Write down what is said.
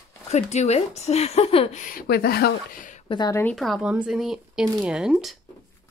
Could do it without any problems in the end.